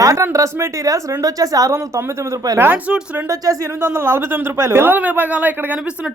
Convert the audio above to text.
Cotton dress materials రెండు వచ్చేసి 699 రూపాయలు. ప్యాంట్ సూట్స్ రెండు వచ్చేసి 849 రూపాయలు. పిల్లల విభాగంలో ఇక్కడ కనిపిస్తున్న.